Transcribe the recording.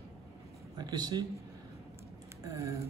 Like you see. And